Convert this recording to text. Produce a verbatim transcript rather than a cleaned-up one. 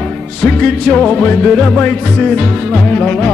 Și cât ce o mândră mai țin, la la la.